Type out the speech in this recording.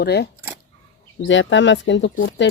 করে জেতা মাছ কিন্তু করতে।